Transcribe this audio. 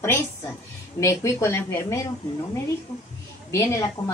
Presa. Me fui con el enfermero, no me dijo. Viene la comadre.